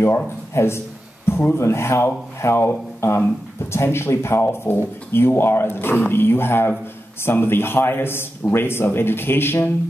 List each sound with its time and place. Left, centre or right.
0.0 s a man's voice: left